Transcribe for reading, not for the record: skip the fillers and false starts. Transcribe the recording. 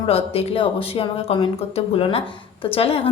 রথ দেখলে অবশ্যই আমাকে কমেন্ট করতে ভুলো না। তো চলো এখন।